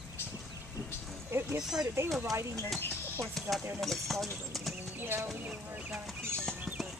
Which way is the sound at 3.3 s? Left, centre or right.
Centre.